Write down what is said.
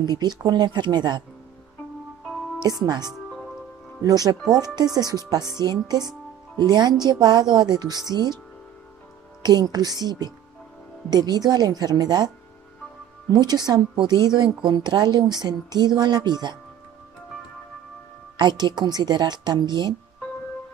Convivir con la enfermedad. Es más, los reportes de sus pacientes le han llevado a deducir que inclusive, debido a la enfermedad, muchos han podido encontrarle un sentido a la vida. Hay que considerar también